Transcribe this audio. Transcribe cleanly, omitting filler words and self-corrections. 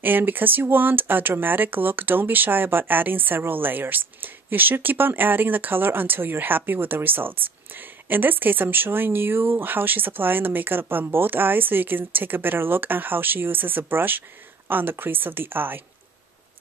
And because you want a dramatic look, don't be shy about adding several layers. You should keep on adding the color until you're happy with the results. In this case, I'm showing you how she's applying the makeup on both eyes so you can take a better look at how she uses a brush on the crease of the eye.